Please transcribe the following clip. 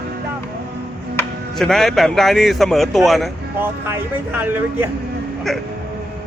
ชนะไอ้แปมได้นี่เสมอตัวนะ พอไข่ไม่ทันเลยเมื่อกี้